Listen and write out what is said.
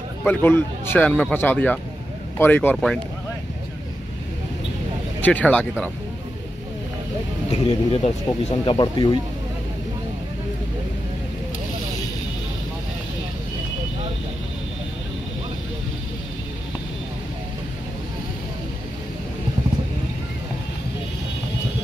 बिल्कुल चैन में फंसा दिया और एक और पॉइंट चिठेड़ा की तरफ। धीरे धीरे दर्शकों की संख्या बढ़ती हुई।